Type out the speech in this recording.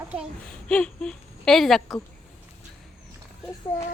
Okay. Where is Akku? It's